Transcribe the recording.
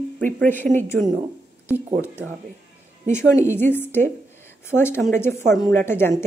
প্রিপারেশনের জন্য কি করতে হবে? ভীষণ easy step. First আমরা যে ফর্মুলাটা জানতে